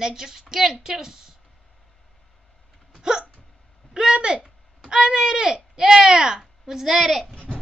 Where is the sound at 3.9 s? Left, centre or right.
Right.